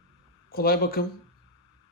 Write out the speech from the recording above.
Kolay bakım.